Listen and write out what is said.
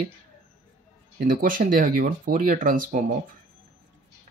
In the question they have given Fourier transform of.